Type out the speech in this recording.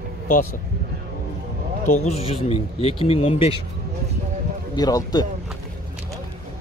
Баасы 900 000, 2015, 1.6.